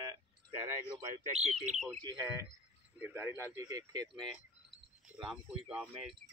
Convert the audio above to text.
टेरा agro biotech की team पहुंची है गिरधारी लाल जी के खेत में, रामकुई गांव में।